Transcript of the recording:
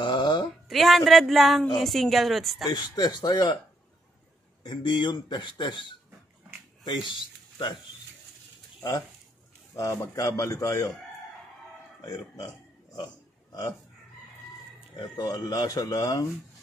300 lang yung single rootstock. Taste test tayo. Hindi yung test test. Taste test. Ha? Magkamali tayo. Mahirap na. Ha? Ito ang lasa lang.